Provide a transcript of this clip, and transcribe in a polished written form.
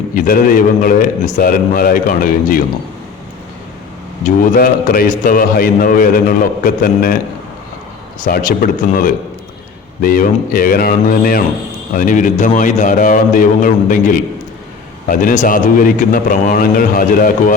ഇതര ദൈവങ്ങളെ നിസ്സാരന്മാരായി കാണുകയും ചെയ്യുന്നു. ജൂത, ക്രൈസ്തവ, ഹൈന്ദവ വേദങ്ങളിലൊക്കെ തന്നെ സാക്ഷ്യപ്പെടുത്തുന്നത് ദൈവം ഏകനാണെന്ന് തന്നെയാണ്. അതിന് വിരുദ്ധമായി ധാരാളം ദൈവങ്ങളുണ്ടെങ്കിൽ അതിനെ സാധൂകരിക്കുന്ന പ്രമാണങ്ങൾ ഹാജരാക്കുവാൻ.